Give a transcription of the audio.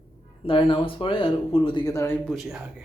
দাঁড়িয়ে নামাজ পড়ে আর পূর্ব দিকে দাঁড়িয়ে বসে হাগে।